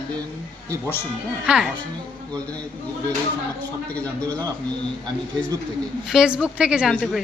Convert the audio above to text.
এই বর্ষণ তো? হ্যাঁ। বর্ষণ গোল্ডেন জুয়েলারি সব থেকে জানতে পেলাম আমি ফেসবুক থেকে। ফেসবুক থেকে জানতে।